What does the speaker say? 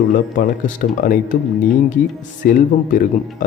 உள்ள பண கஷ்டம் அனைத்தும் நீங்கி செல்வம் பெருகும்.